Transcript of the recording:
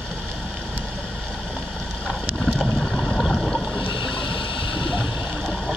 (no speech)